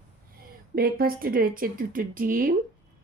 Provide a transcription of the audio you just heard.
ব্রেকফাস্টে রয়েছে দুটো ডিম।